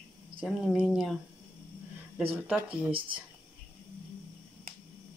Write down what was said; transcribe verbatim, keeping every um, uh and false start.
Тем не менее, результат есть.